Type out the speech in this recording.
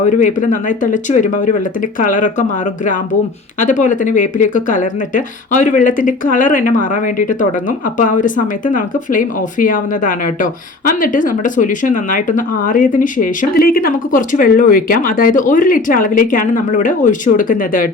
ഒരു വേപ്പില നന്നായി തിളച്ച് വരുമ്പോൾ ആ ഒരു വെള്ളത്തിൻ്റെ കളറൊക്കെ മാറും. ഗ്രാമ്പും അതുപോലെ തന്നെ വേപ്പിലയൊക്കെ കലർന്നിട്ട് ആ ഒരു വെള്ളത്തിൻ്റെ കളർ തന്നെ മാറാൻ വേണ്ടിയിട്ട് തുടങ്ങും. അപ്പോൾ ആ ഒരു സമയത്ത് നമുക്ക് ഫ്ലെയിം ഓഫ് ചെയ്യാവുന്നതാണ് കേട്ടോ. എന്നിട്ട് നമ്മുടെ സൊല്യൂഷൻ നന്നായിട്ടൊന്ന് ആറിയതിന് ശേഷം അതിലേക്ക് നമുക്ക് കുറച്ച് വെള്ളം ഒഴിക്കാം. അതായത് 1 ലിറ്റർ അളവിലേക്കാണ് നമ്മളിവിടെ ഒഴിച്ചു കൊടുക്കുന്നത്.